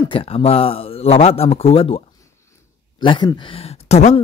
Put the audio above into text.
Ama labaad ama koowaad wa, laakiin 10.